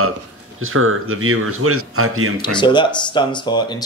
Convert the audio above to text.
Just for the viewers, what is IPM framework? So that stands for